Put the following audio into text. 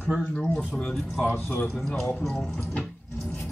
Køl nu, og så vil jeg lige presse den her oplåg.